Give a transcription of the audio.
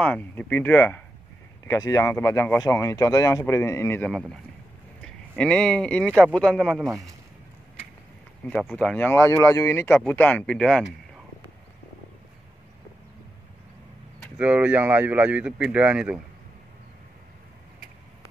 Dipindah, dikasih yang tempat yang kosong. Ini contoh yang seperti ini teman-teman. Ini cabutan teman-teman. Ini cabutan. Yang layu-layu ini cabutan, pindahan. Itu yang layu-layu itu pindahan itu.